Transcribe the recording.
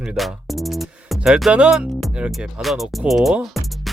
자, 일단은 이렇게 받아놓고.